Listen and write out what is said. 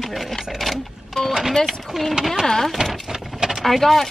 Really excited. Oh, Miss Queen Hannah, I got